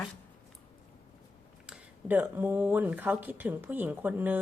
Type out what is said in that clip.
The Moon เขาคิดถึงผู้หญิงคนหนึ่